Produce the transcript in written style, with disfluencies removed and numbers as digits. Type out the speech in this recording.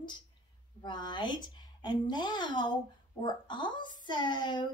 Right? And now we're also